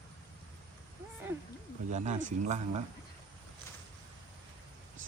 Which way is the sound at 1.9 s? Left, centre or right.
Right.